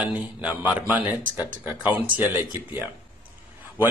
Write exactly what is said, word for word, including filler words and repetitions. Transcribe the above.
Na Marmanet katika kaunti ya Laikipia.